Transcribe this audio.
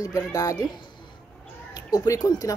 Liberdadi. Bu pudi kontinua.